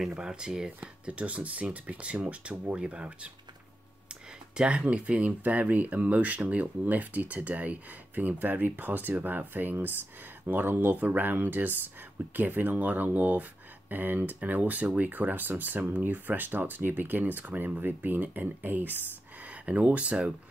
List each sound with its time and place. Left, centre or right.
0.0 s speech: centre
4.6 s speech: centre